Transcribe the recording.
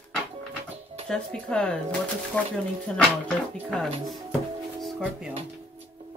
Just because. What does Scorpio need to know? Just because. Scorpio.